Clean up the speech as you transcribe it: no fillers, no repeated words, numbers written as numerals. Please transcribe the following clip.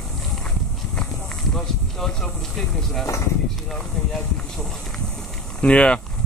Bas, vertel iets over de fitnessruimte. Die is hier ook en jij hebt die bezocht. Ja.